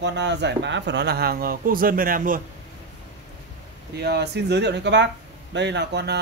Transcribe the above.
Con giải mã phải nói là hàng quốc dân bên em luôn. Thì xin giới thiệu đến các bác, đây là con.